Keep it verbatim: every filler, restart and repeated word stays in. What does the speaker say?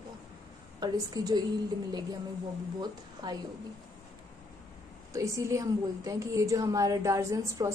और इसकी जो यील्ड मिलेगी हमें वो भी बहुत हाई होगी। तो इसीलिए हम बोलते हैं कि ये जो हमारा डार्जेंस प्रोसेस।